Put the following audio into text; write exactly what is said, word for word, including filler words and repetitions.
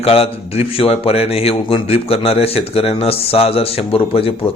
काळात ड्रीपशिवाय पर्याय नाही हे ओळखून ड्रीप करणाऱ्या शेतकऱ्यांना सहा हजार शंभर रुपयाचे.